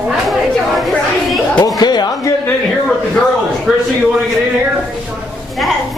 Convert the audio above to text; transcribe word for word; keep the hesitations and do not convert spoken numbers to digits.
Okay, I'm getting in here with the girls. Chrissy, you want to get in here? That.